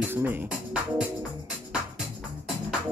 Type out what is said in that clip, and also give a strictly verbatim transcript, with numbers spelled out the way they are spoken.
Me.